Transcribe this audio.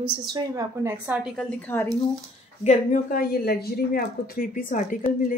Sister, मैं आपको next article दिखा रही हूँ। गर्मियों का ये लग्जरी में आपको 3 पीस आर्टिकल मिलेगा।